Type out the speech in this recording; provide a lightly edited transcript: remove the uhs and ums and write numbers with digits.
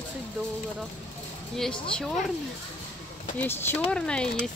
Долларов. Есть черная, есть.